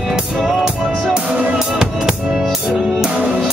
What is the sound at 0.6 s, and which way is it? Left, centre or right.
Music, right.